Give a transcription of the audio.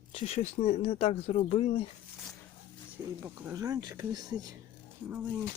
Чи щось не так зробили. Цей баклажанчик висить маленький.